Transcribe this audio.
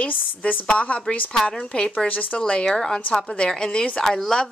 This Baja Breeze pattern paper is just a layer on top of there. And these, I love